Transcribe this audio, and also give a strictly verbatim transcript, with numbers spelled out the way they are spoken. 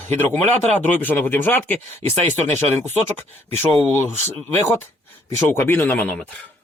гідроакумулятора, другий пішов на підйом жатки, і з цієї сторони ще один кусочок, пішов ш- виход, пішов в кабіну на манометр.